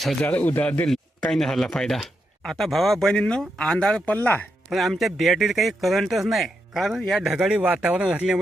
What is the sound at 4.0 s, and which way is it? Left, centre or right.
Speech, left.